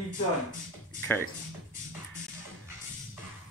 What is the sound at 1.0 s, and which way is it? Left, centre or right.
Music, centre.